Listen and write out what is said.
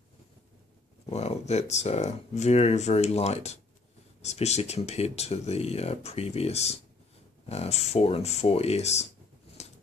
Well, that's very, very light, especially compared to the previous 4 and 4S.